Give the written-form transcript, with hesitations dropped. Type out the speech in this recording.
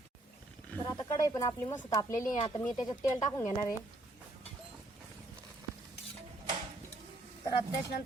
तर आता कढई पण आपली मस्त तापलेली आहे. आता मी त्याच्यात तेल टाकून घेणार आहे. तर आता त्याच्यानंतर.